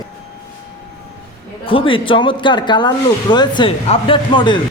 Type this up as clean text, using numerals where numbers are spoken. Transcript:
খুবই চমৎকার colour look রয়েছে, আপডেট মডেল।